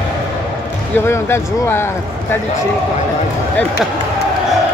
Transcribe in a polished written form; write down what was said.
Io voglio andare giù a 5.